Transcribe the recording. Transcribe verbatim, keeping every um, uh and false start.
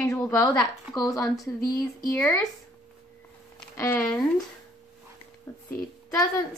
Changeable bow that goes onto these ears. And let's see, it doesn't